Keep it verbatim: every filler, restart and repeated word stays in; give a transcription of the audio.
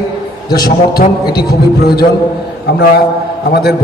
যে সমর্থন, এটি খুবই প্রয়োজন। আমরা আমাদের।